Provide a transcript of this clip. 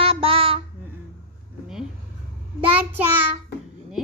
Ba. Ini. Daca. Ini.